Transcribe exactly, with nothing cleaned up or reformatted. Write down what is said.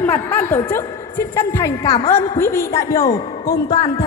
Mặt ban tổ chức xin chân thành cảm ơn quý vị đại biểu cùng toàn thể.